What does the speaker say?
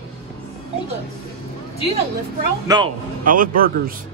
Hold up. Do you even lift, bro? No, I lift burgers.